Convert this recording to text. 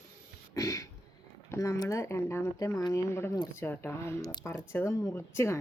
നമ്മൾ രണ്ടാമത്തെ മാങ്ങയും കൂടെ മുറിച്ചു കേട്ടോ. പറിച്ചത് മുറിച്ച്.